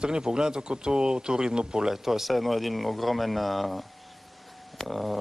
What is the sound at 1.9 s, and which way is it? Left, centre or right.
Speech, centre.